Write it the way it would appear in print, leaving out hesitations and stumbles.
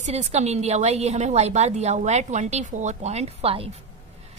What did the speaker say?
Series का mean दिया हुआ है, ये हमें y बार दिया हुआ है 24.5।